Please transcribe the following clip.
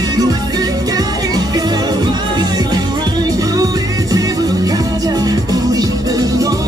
우리 집으로 가자. 우리 집으로.